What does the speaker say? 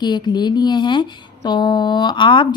Cake ले लिए हैं। तो आप।